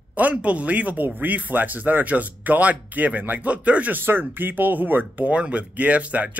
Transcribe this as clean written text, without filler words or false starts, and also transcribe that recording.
Unbelievable reflexes that are just God-given. Like, look, there's just certain people who were born with gifts that